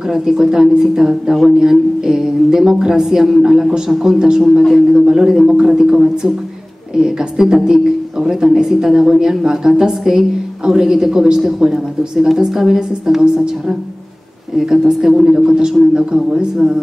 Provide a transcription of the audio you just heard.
Demokratikoetan hezita dagoenean, demokrazian halako sakontasun batean edo balore demokratiko batzuk gaztetatik horretan hezita dagoenean, ba, gatazkei aurre egiteko beste joera bat du. Ze gatazka berez ez da gauza txarra. Gatazka egunerokotasunean daukagu, ez? Ba,